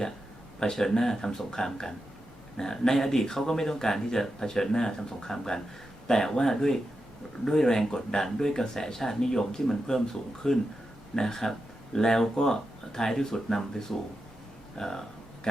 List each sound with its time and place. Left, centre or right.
0.6 s speech: centre